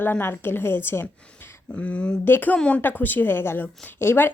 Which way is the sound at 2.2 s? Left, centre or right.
Left.